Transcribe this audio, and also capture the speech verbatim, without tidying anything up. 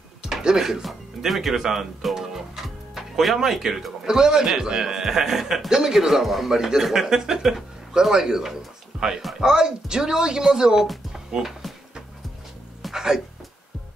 デメケルさん。デメケルさんと小山マイケルとかもいますね。小山マイケルさんいます。デメケルさんはあんまり出てこないですけど、小山マイケルさんいます。はいはい。はい、重量いきますよ。お。はい。